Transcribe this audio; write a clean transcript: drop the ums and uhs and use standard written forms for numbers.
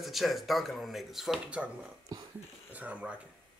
To chest, dunking on niggas. Fuck you talking about? That's how I'm rocking.